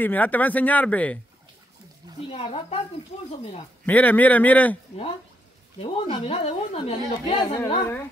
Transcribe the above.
Mira, te va a enseñar, ve. Sin agarrar tanto impulso, mira. Mire, mire, mire. Mira, de una, mira, de una, mira, ni lo piensa, mira.